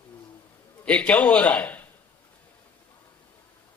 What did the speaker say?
ये क्यों हो रहा है?